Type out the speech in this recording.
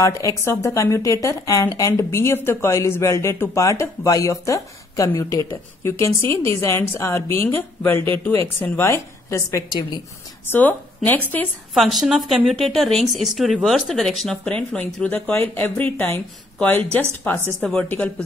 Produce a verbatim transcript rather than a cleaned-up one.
Part X of the commutator and end B of the coil is welded to part Y of the commutator. You can see these ends are being welded to X and Y respectively. So next is function of commutator rings is to reverse the direction of current flowing through the coil every time coil just passes the vertical position.